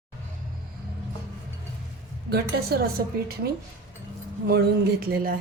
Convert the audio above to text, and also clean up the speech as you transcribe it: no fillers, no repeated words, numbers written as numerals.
घट्टसर असं पीठ मी मळून घेतलेलं आहे.